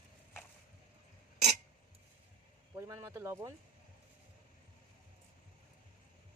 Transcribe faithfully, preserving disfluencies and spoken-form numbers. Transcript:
পরিমাণ মতো লবণ।